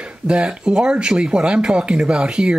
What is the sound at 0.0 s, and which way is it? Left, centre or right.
Speech, right.